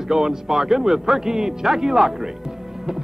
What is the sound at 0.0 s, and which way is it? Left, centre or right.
Speech, centre.